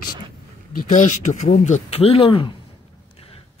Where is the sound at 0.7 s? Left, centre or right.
Left.